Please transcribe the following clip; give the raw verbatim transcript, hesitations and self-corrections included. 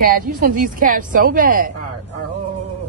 Cash. You just want to use cash so bad. All right, all right, hold on, hold on.